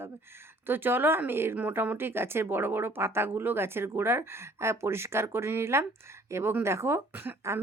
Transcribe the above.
তো চলো আমি এর মোটামুটি গাছের বড় বড় পাতাগুলো গাছের গোড়ার পরিষ্কার করে নিলাম। এবং দেখো আমি।